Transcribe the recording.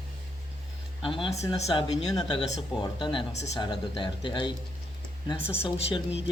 Ang mga sinasabi niyo na taga-suporta na itong si Sara Duterte ay nasa social media.